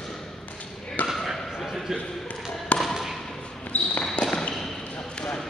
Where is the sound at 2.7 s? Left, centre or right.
Left.